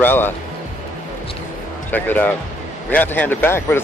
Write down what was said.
Check it out. We have to hand it back, but it's